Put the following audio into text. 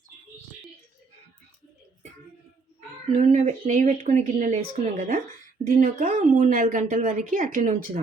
నూనె నెయ్యి పెట్టుకునే గిన్నెలు వేసుకున్నాం కదా, దీన్ని ఒక 3-4 గంటల వరకు అట్లనే ఉంచుదాం.